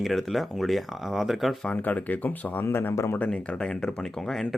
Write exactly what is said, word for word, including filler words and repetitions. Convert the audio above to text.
இடத்துல உங்களுடைய Aadhaar card, PAN card கேட்கும். ஸோ அந்த நம்பரை மட்டும் நீங்கள் கரெக்டாக என்டர் பண்ணிக்கோங்க. என்டர்.